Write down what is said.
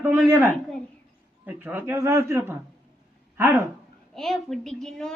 ತೊಗೊಂಬಂದಿಯಲ್ಲ, ಚಲೋ ಕೆಲಸ ಹಚ್ತೀರಪ್ಪ. ಹಾಡು. ಏ ಹುಡುಗಿ.